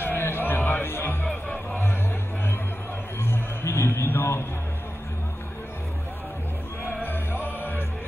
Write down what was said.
Śpiewali, pili wino.